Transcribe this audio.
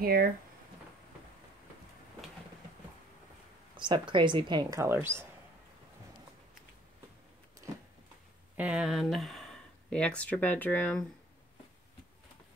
Here, except crazy paint colors. And the extra bedroom.